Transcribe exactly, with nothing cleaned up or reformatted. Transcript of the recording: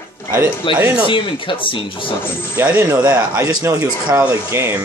I didn't. I didn't know. Like, you see him in cutscenes or something. Yeah, I didn't know that. I just know he was cut out of the game.